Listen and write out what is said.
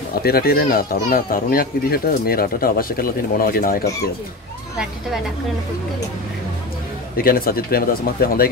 අපේ රටේ දැන් තරුණ තරුණියක් විදිහට මේ රටට අවශ්‍ය කරලා තියෙන මොන වගේ නායකත්වයක්ද? රටට වැඩක් කරන පුද්ගලයෙක්. ඒ කියන්නේ සජිත් ප්‍රේමදාස මහත්තයා හොඳයි.